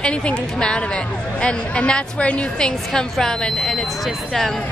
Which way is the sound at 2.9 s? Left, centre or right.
Centre.